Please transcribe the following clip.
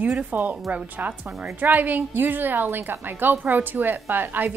Beautiful road shots when we're driving. Usually I'll link up my GoPro to it, but I've